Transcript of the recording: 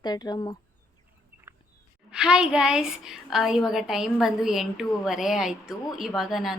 Drum. Hi guys, ಇವಾಗ time ಬಂದು 8:30 ಆಯಿತು. ಇವಾಗ ನಾನು.